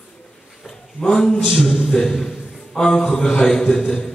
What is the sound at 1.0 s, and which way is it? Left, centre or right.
A man's voice, centre.